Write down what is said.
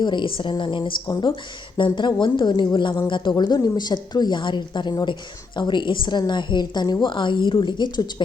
ಅವರ ಹೆಸರನ್ನು ನೆನೆಸ್ಕೊಂಡು ನಂತರ ಒಂದು ನೀವು ಲವಂಗ ತೊಗೊಳ್ಳೋದು, ನಿಮ್ಮ ಶತ್ರು ಯಾರಿರ್ತಾರೆ ನೋಡಿ ಅವರ ಹೆಸರನ್ನು ಹೇಳ್ತಾ ನೀವು ಆ ಈರುಳ್ಳಿಗೆ ಚುಚ್ಚಬೇಕು.